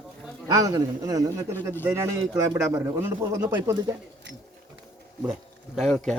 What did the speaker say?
ആ, നിൽക്ക് നിൽക്ക് നിൽക്ക് നിൽക്ക്. ഇതിനാണ് ഈ ക്ലാമ്പ് ഇടാൻ പറഞ്ഞത്. ഒന്ന് പൈപ്പ് ഒന്നിച്ചാ ഇവിടെ.